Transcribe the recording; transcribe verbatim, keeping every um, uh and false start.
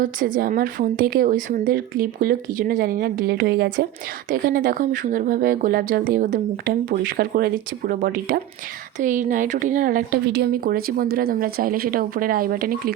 হচ্ছে যে আমার ফোন থেকে ওই সন্ধ্যের ক্লিপগুলো কী জন্য জানি না ডিলিট হয়ে গেছে। তো এখানে দেখো আমি সুন্দরভাবে গোলাপ জল দিয়ে ওদের মুখটা আমি পরিষ্কার করে দিচ্ছি, পুরো বডিটা। তো এই নাইট রুটিনের আর একটা ভিডিও আমি করেছি বন্ধুরা, তোমরা চাইলে সেটা উপরের আই বাটনে ক্লিক।